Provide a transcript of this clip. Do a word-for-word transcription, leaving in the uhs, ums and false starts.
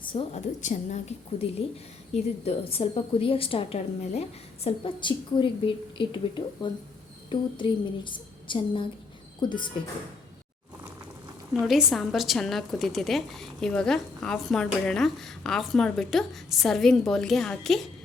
So ಅದು ಚೆನ್ನಾಗಿ ಕುದೀಲಿ. ಇದು ಸ್ವಲ್ಪ ಕುದಿಯೋಕ್ಕೆ ಸ್ಟಾರ್ಟ್ ಆದಮೇಲೆ ಸ್ವಲ್ಪ ಚಿಕ್ಕೂರಿಗೆ ಬಿಟ್ಟು ಇಟ್ಬಿಟ್ಟು ಒಂದು two three minutes ಚೆನ್ನಾಗಿ ಕುದಿಸ್ಬೇಕು. ನೋಡಿ, ಸಾಂಬಾರು ಚೆನ್ನಾಗಿ ಕುದೀತಿದೆ. ಇವಾಗ ಆಫ್ ಮಾಡಿಬಿಡೋಣ. ಆಫ್ ಮಾಡಿಬಿಟ್ಟು ಸರ್ವಿಂಗ್ ಬೌಲ್ಗೆ ಹಾಕಿ.